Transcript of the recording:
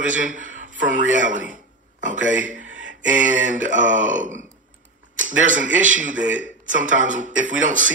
From reality, okay? And there's an issue that sometimes if we don't see